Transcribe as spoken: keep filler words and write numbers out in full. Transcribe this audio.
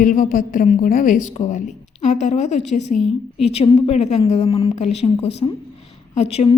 బిల్వపత్రం కూడా వేసుకోవాలి. ఆ తర్వాత వచ్చేసి ఈ చెంబు పెడతాం కదా మనం కలశం కోసం, ఆ చెంబు.